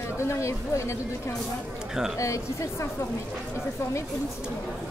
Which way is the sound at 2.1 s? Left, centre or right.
Left.